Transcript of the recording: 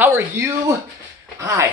How are you? I